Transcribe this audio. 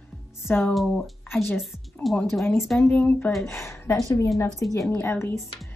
So I just won't do any spending, but that should be enough to get me at least